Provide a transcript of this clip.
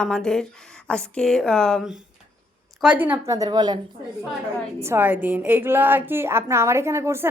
আমাদের আজকে কয়দিন আপনাদের বলেন? 6 দিন। এইগুলা কি আপনার আমার এখানে করছেন?